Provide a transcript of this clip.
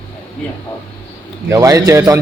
เรียกเขา เดี๋ยวไว้เจอตอน